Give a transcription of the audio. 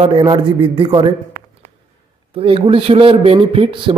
Energy বৃদ্ধি করে। তো এগুলি ছিল এর বেনিফিটস।